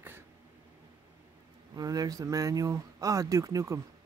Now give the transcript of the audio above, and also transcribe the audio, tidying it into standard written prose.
Well, there's the manual. Ah, Duke Nukem.